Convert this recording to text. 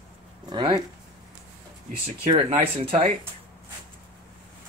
All right. You secure it nice and tight.